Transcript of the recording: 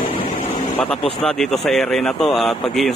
Patapos na dito sa area na to at pag